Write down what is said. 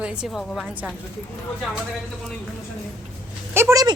হয়েছে ভগবান জানে। এই পড়ে।